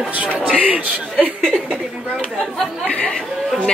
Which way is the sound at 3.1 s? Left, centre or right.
Centre.